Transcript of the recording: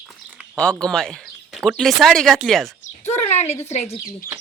अग माय, कुठली साडी घातली आज? चोरून आणली दुसऱ्या जितली.